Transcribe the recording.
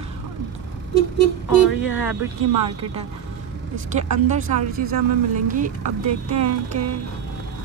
और ये हैबिट की मार्केट है, इसके अंदर सारी चीज़ें हमें मिलेंगी। अब देखते हैं कि।